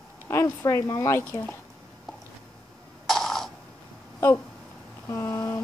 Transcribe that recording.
Item frame, I like it. Oh.